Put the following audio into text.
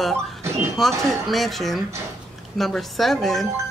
Haunted Mansion. Number 7.